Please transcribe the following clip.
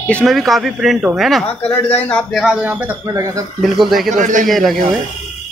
इसमें भी काफ़ी प्रिंट होंगे, है ना? हाँ, कलर डिजाइन आप देखा दो यहाँ पे सब में लगे सब। बिल्कुल देखिए दोस्तों ये लगे हुए।